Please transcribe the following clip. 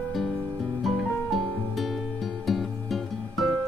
(no speech)